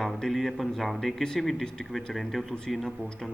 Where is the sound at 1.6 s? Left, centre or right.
Centre.